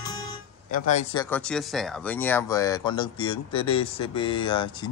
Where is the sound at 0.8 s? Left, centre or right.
Centre.